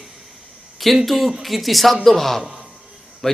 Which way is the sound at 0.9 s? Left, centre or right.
Centre.